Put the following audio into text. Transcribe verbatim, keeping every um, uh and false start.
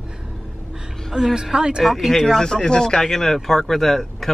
Oh, there's probably talking throughout the hey, is this, is this whole... guy gonna park where that